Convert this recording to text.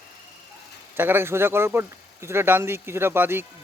চাকাটাকে সোজা করার পর কিছুটা ডান দিক, কিছুটা বাঁ দিক।